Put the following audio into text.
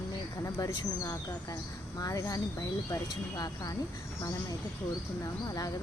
కనబరుచునుగాక, మార్గాన్ని బయలుపరచునుగాక అని మనమైతే కోరుకుందాము. అలాగే.